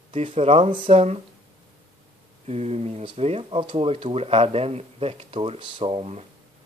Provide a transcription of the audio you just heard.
Differensen U minus V av två vektorer är den vektor som